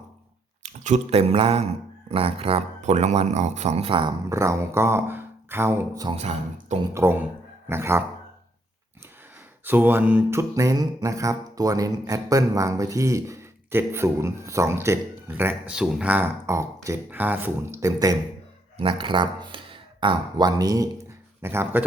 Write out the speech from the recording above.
ชุดเต็มล่างนะครับ ผลรางวัลออก 23 เราก็เข้า 23 ตรงๆนะครับ ส่วนชุดเน้นนะครับ ตัวเน้น Apple วางไว้ที่ 70 27 และ 05 ออก 750 เต็มๆนะครับ อ้าววันนี้นะครับก็จะ